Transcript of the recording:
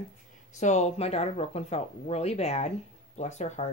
So my daughter Brooklyn felt really bad, bless her heart.